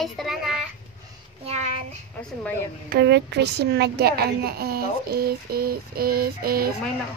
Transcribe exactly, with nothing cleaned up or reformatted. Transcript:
Guys, tara na. Yan. Asa Maya? Pero Chrissy Madana is, is, is, is, is. Gamay na.